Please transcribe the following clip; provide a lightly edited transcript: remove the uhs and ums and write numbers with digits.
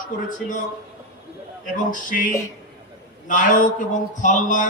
করেছিল এবং সেই নায়ক এবং খলনায়ক।